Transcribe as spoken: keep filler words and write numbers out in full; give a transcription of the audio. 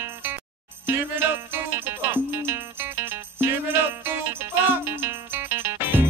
Give it up for the funk. Give it up for the funk.